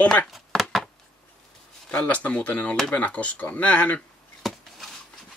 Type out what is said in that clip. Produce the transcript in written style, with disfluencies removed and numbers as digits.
Tällaista muuten en ole livenä koskaan nähnyt.